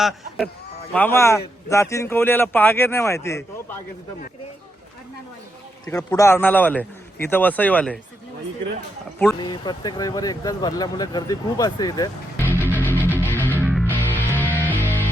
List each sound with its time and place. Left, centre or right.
0.0 s speech: centre
5.9 s speech: centre
9.4 s speech: centre
13.2 s music: centre
13.6 s music: centre
13.9 s music: centre